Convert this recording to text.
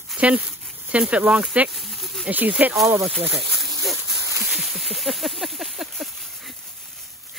10-foot long stick, and she's hit all of us with it.